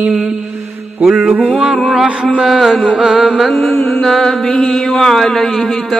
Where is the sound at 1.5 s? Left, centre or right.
Right.